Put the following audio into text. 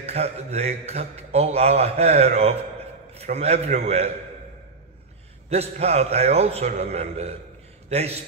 They cut all our hair off from everywhere. This part I also remember. They